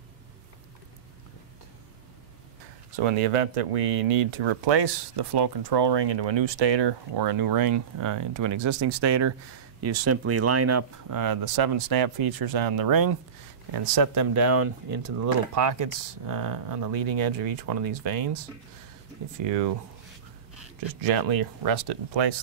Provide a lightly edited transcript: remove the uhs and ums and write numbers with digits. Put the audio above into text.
So in the event that we need to replace the flow control ring into a new stator or a new ring into an existing stator, you simply line up the 7 snap features on the ring and set them down into the little pockets on the leading edge of each one of these vanes. If you just gently rest it in place.